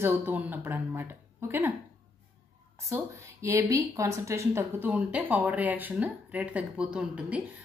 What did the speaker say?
అవుతూ ఉన్నప్పుడు అనమాట. ఓకేనా? So AB concentration తగ్గుతూ ఉంటే forward reaction rate తగ్గిపోతూ ఉంటుంది.